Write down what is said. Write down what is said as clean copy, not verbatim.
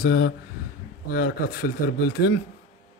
A wire cut filter built in.